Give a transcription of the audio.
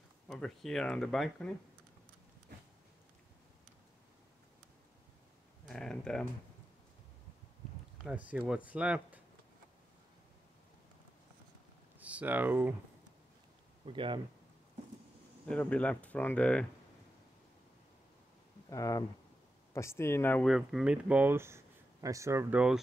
Over here on the balcony. And let's see what's left. So we got a little bit left from the pastina with meatballs. I served those.